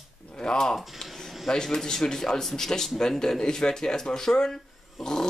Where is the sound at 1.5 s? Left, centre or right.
Centre.